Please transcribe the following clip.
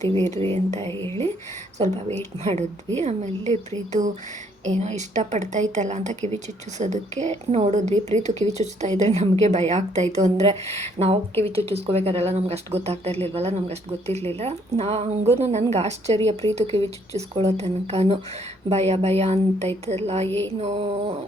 ಇರ್ರಿ ಅಂತ ಹೇಳಿ ಸ್ವಲ್ಪ ವೆಯ್ಟ್ ಮಾಡಿದ್ವಿ. ಆಮೇಲೆ ಪ್ರೀತು ಏನೋ ಇಷ್ಟಪಡ್ತೈತಲ್ಲ ಅಂತ ಕಿವಿ ಚುಚ್ಚಿಸೋದಕ್ಕೆ ನೋಡಿದ್ವಿ. ಪ್ರೀತು ಕಿವಿ ಚುಚ್ತಾ ಇದ್ದರೆ ನಮಗೆ ಭಯ ಆಗ್ತಾಯಿತ್ತು. ಅಂದರೆ ನಾವು ಕಿವಿ ಚುಚ್ಚಿಸ್ಕೋಬೇಕಾರೆಲ್ಲ ನಮ್ಗೆ ಅಷ್ಟು ಗೊತ್ತಾಗ್ತಾ ಇರಲಿಲ್ವಲ್ಲ, ನಮ್ಗೆ ಅಷ್ಟು ಗೊತ್ತಿರಲಿಲ್ಲ. ಹಂಗೂ ನನ್ಗೆ ಆಶ್ಚರ್ಯ, ಪ್ರೀತು ಕಿವಿ ಚುಚ್ಚಿಸ್ಕೊಳ್ಳೋ ತನಕನೂ ಭಯ ಭಯ ಅಂತೈತಲ್ಲ ಏನೋ.